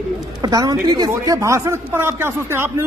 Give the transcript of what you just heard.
प्रधानमंत्री के भाषण पर आप क्या सोचते हैं? आपने?